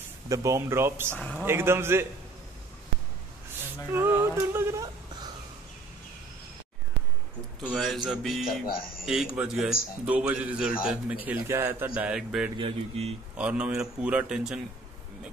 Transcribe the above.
The bomb drops एकदम से। डर लग रहा। तो गाइस अभी 1 बज गए, 2 बजे रिजल्ट है। मैं खेल के आया था, डायरेक्ट बैठ गया क्योंकि और ना मेरा पूरा टेंशन।